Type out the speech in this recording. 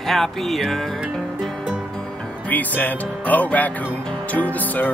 Happier. We sent a raccoon to the circus.